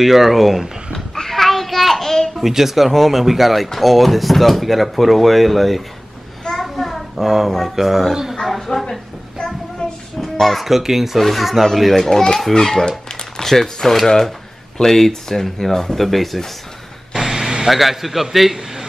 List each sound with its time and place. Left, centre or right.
0.0 s speech: centre
1.1 s a sound: centre
2.0 s babbling: centre
2.4 s speech: centre
6.6 s child singing: centre
7.2 s speech: centre
8.5 s speech: centre
10.4 s speech: centre
10.8 s speech: centre
11.1 s speech: centre
11.6 s speech: centre
17.1 s vehicle: centre
17.6 s speech: centre